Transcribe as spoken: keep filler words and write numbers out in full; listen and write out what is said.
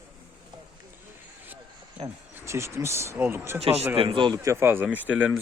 Yani çeşitimiz oldukça fazla galiba. Çeşitlerimiz oldukça fazla. Müşterilerimiz